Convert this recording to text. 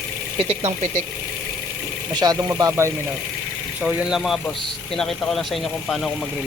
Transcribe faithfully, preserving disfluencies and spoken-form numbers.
Pitik ng pitik. Masyadong mababa yung minor. So yun lang mga boss. Pinakita ko lang sa inyo kung paano ako mag-release.